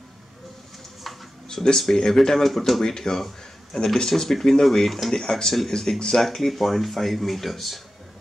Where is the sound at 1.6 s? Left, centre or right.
Centre.